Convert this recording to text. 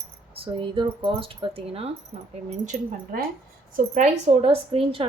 So இதோட cost பார்த்தீங்கன்னா நான் போய் மென்ஷன் பண்ணுறேன். So ப்ரைஸோட screenshot.